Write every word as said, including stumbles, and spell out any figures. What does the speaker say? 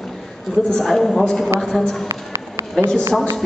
Ein drittes Album rausgebracht hat. Welche Songs